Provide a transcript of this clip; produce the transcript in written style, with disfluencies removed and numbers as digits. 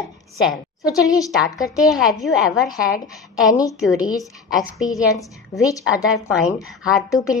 Sense. तो चलिए start करते हैं। Have you ever had any curious experience which other find hard to believe?